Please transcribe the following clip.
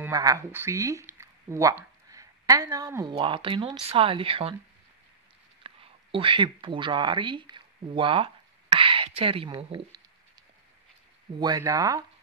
معه في و. أنا مواطن صالح، أحب جاري وأحترمه ولا.